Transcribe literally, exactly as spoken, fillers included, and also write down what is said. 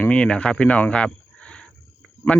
นี่นะครับ พี่น้องครับ มัน